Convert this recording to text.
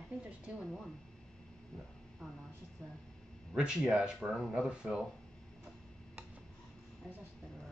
I think there's 2 in 1. No. Oh no, it's just the. Richie Ashburn, another Phil. There's just the.